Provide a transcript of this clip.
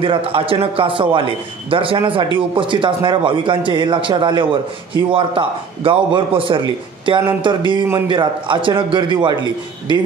मंदिरात अचानक कासव आले. दर्शनासाठी उपस्थित असणाऱ्या भाविकांचे हे लक्षात आल्यावर ही वार्ता गावभर पसरली. त्यानंतर देवी मंदिरात अचानक गर्दी वाढली. देवी.